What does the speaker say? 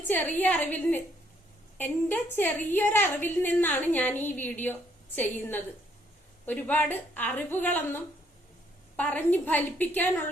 എന്റെ ചെറിയൊരറിവിൽ നിന്നാണ് ഞാൻ ഈ വീഡിയോ ചെയ്യുന്നത്. ഒരുപാട് അറിവുകളൊന്നും പറഞ്ഞ് ഫലിപ്പിക്കാനുള്ള.